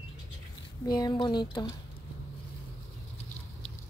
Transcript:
Bien bonito.